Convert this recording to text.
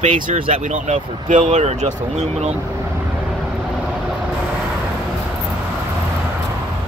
Spacers that we don't know if they're billet or just aluminum.